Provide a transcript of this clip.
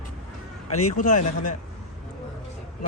อันนี้คู่เท่าไหร่นะครับเนี่ย